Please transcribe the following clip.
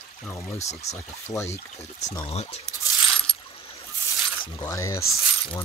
It almost looks like a flake, but it's not. Some glass, one.